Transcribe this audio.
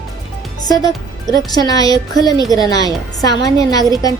सदरक्षणाय खलनिग्रहणाय, सामान्य नागरिकांच्या.